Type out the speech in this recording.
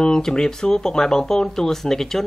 ជម្រាបសួរពុកម៉ែបងប្អូនទស្សនិកជន។